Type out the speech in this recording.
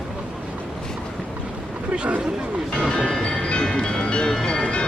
Прийшли, подивилися.